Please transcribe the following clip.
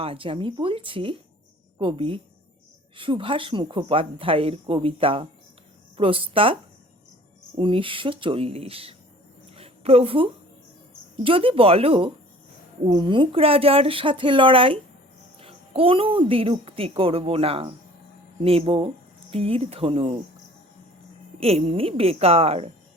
আজ আমি বলছি কবি সুভাষ মুখোপাধ্যায়ের কবিতা প্রস্তাব 1940। প্রভু, যদি বলো অমুক রাজার সাথে লড়াই, কোনো দ্বিরুক্তি করব না, নেব তীর ধনুক। এমনি বেকার।